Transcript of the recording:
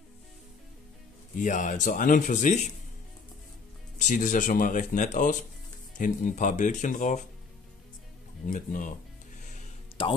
Ja, also an und für sich sieht es ja schon mal recht nett aus. Hinten ein paar Bildchen drauf. Mit einer